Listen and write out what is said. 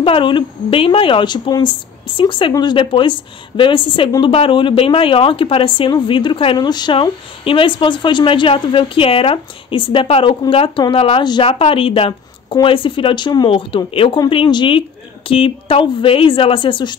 Barulho bem maior, tipo uns 5 segundos depois veio esse segundo barulho bem maior, que parecia um vidro caindo no chão, e meu esposo foi de imediato ver o que era e se deparou com gatona lá já parida, com esse filhotinho morto. Eu compreendi que talvez ela se assustou.